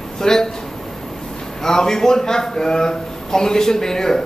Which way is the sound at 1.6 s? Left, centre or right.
Centre.